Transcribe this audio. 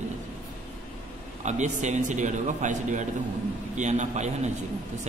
अब ये 7 से डिवाइड होगा, 5 से डिवाइड तो होगा, क्योंकि यहाँ ना 5 है ना 0, तो।